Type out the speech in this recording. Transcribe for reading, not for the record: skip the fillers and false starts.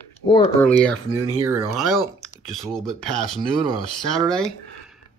Or early afternoon here in Ohio, just a little bit past noon on a Saturday.